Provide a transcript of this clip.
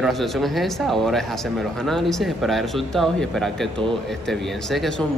Pero la situación es esa, ahora es hacerme los análisis, esperar resultados y esperar que todo esté bien. Sé que son